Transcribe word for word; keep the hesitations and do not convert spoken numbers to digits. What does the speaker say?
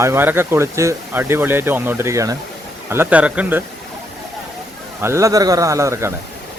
അവന്മാരൊക്കെ കുളിച്ച് അടിപൊളിയായിട്ട് വന്നുകൊണ്ടിരിക്കുകയാണ്. നല്ല തിരക്കുണ്ട്, നല്ല തിരക്ക് പറഞ്ഞാൽ നല്ല തിരക്കാണ്.